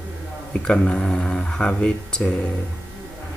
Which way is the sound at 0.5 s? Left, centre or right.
Centre.